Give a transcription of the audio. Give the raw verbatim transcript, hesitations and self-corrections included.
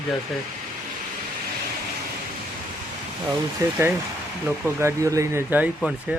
જશે. આવું છે કંઈ. લોકો ગાડીઓ લઈને જાય પણ છે.